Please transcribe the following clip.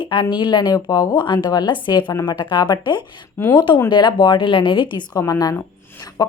ఆ నీళ్ళు అనేవి పోవు, అందువల్ల సేఫ్ అన్నమాట. కాబట్టి మూత ఉండేలా బాటిల్ అనేది తీసుకోమన్నాను.